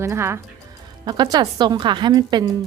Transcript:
นะคะ แล้วก็จัดทรงค่ะให้มันเป็น